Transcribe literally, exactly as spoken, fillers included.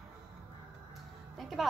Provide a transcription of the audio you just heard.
Think about